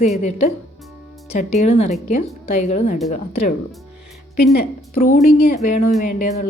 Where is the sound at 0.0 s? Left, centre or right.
Left.